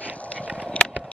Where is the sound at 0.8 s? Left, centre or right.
Left.